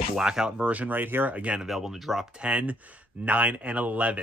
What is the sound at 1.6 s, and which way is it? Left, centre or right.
Speech, centre.